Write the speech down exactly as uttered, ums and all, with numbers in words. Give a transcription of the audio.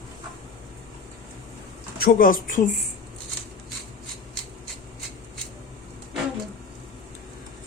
Çok az tuz.